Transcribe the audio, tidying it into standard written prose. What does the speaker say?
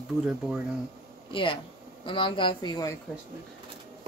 Buddha board on it. Yeah. My mom got it for you one Christmas.